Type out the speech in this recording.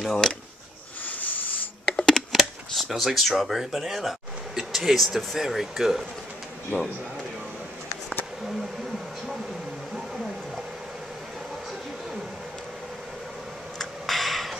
Smell it. Smells like strawberry banana. It tastes very good. No.